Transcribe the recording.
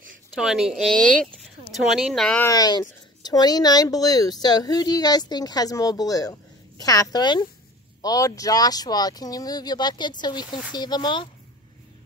28, 29. 29 blue. So who do you guys think has more blue? Catherine or Joshua? Can you move your bucket so we can see them all?